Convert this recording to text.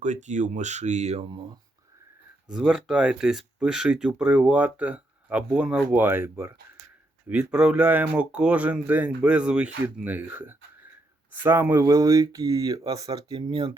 Котів ми шиємо. Звертайтесь, пишіть у приват або на Viber. Відправляємо кожен день без вихідних. Самий великий асортимент.